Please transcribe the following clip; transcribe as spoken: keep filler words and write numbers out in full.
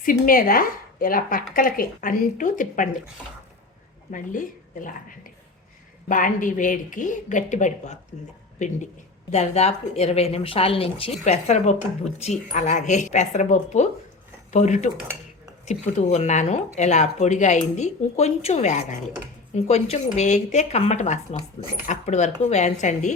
SIM మీద ఇలా పక్కలకి అంటూ తిప్పండి. మళ్ళీ ఇలా అనండి. బాండి వేడికి గట్టి పడిపోతుంది పిండి. దాదాపు ఇరవై నిమిషాల నుంచి పెసరపప్పు బుజ్జి అలాగే పెసరపప్పు పొరుటు తిప్పుతూ ఉన్నాను. ఇలా పొడిగా అయింది. ఇంకొంచెం వేగాలి. ఇంకొంచెం వేగితే కమ్మటి వాసన వస్తుంది. అప్పటి వరకు వేయించండి.